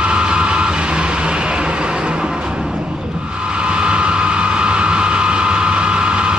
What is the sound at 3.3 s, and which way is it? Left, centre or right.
Vehicle, right.